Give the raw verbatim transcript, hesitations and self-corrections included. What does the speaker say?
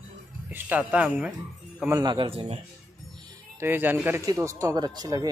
इष्ट आता है उनमें कमल नागर जी में। तो ये जानकारी थी दोस्तों, अगर अच्छी लगे।